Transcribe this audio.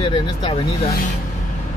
En esta avenida.